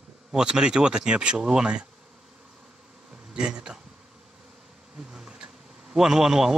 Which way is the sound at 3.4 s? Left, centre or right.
Right.